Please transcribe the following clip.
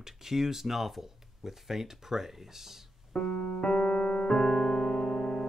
Q's novel with faint praise.